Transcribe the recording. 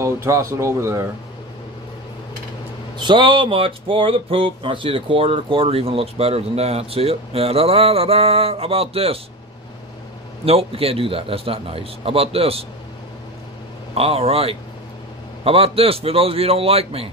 Toss it over there. So much for the poop. I see the quarter. The quarter even looks better than that. See it? Yeah, da da da da. How about this? Nope, you can't do that. That's not nice. How about this? All right. How about this for those of you who don't like me?